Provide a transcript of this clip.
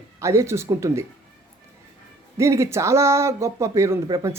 అదే చూసుకుంటుంది. దీనికి చాలా గొప్ప పేరుంది ప్రపంచ.